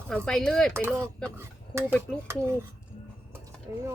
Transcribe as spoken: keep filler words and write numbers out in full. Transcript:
เอาไปเลยไปรอกับครูไปปลุกครู